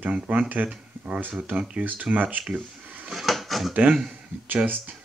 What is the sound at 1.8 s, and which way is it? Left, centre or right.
Speech, right.